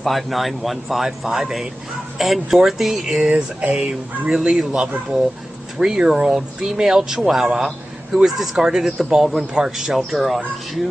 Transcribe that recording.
591558. And Dorothy is a really lovable 3-year-old female Chihuahua who was discarded at the Baldwin Park shelter on June